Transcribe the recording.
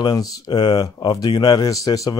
Islands of the United States of